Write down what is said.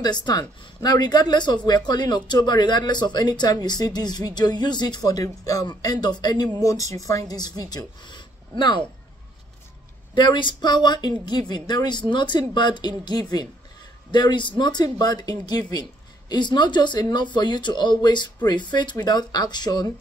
Understand? Now, regardless of we are calling October, regardless of any time you see this video, use it for the end of any month you find this video. Now, there is power in giving. There is nothing bad in giving. There is nothing bad in giving. It's not just enough for you to always pray. Faith without action.